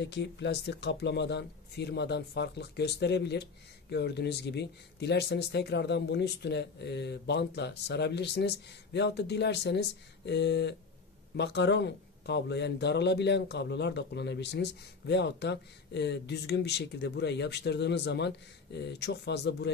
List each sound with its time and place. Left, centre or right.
0.0 s speech: left